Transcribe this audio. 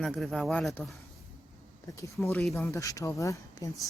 Nagrywała, ale to takie chmury idą deszczowe, więc.